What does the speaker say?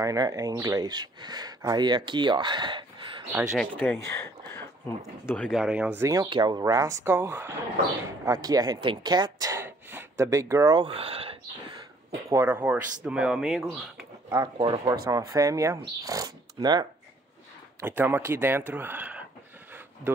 Né, em inglês. Aí aqui, ó, a gente tem um do garanhãozinho, que é o Rascal. Aqui a gente tem Cat, the big girl, o quarter horse do meu amigo. A quarter horse é uma fêmea, né? E estamos aqui dentro.